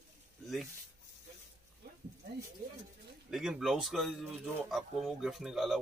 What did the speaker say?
लेकिन ब्लाउज का जो आपको वो गिफ्ट निकाला।